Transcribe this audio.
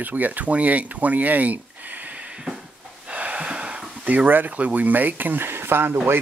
We got 28 and 28. Theoretically, we may can find a way